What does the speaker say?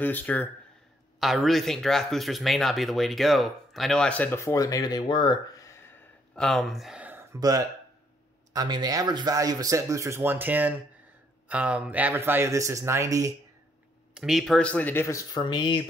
Booster. I really think draft boosters may not be the way to go. I know I said before that maybe they were, but I mean, the average value of a set booster is 110. The average value of this is 90. Me personally, the difference for me